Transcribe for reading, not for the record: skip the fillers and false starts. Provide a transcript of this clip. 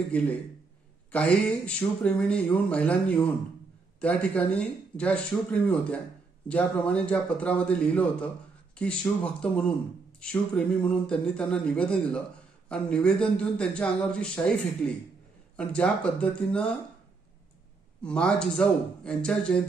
गेले. काही शिवप्रेमींनी येऊन, महिलांनी येऊन त्या ठिकाणी ज्या शिवप्रेमी होत्या, ज्याप्रमाणे ज्या पत्रामध्ये लिहिलं होतं की शिवभक्त म्हणून, शिवप्रेमी म्हणून त्यांनी त्यांना निवेदन दिलं आणि निवेदन देऊन त्यांच्या अंगावरची शाई फेकली आणि ज्या पद्धतीनं मा जिजाऊ यांच्या जयंती.